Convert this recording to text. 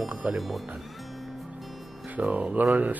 Kakalimutan. So, gano'n.